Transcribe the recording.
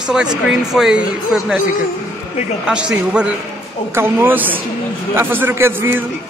Select screen foi benéfica. Acho que sim, o Uber acalmou-se, está a fazer o que é devido.